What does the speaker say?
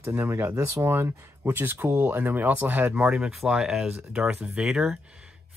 And then we got this one, which is cool. And then we also had Marty McFly as Darth Vader.